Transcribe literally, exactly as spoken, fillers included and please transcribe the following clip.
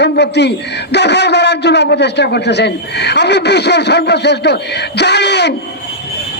সম্পত্তি দখল করার জন্য অপচেষ্টা করতেছেন। আপনি বিশ্বের সর্বশ্রেষ্ঠ জানেন।